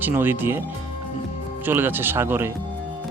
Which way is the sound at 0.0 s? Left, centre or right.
Right.